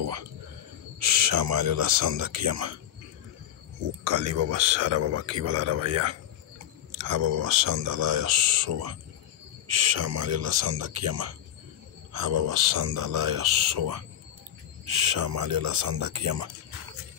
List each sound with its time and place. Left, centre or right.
0.9 s speech: right
4.0 s speech: right